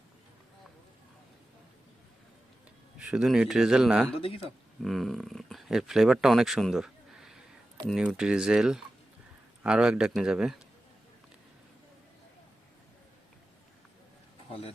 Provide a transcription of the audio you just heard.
শুধু নিউট্রিজেল না, এর ফ্লেভারটা অনেক সুন্দর। নিউট্রিজেল আরও এক ডাকনে যাবে। ফলের।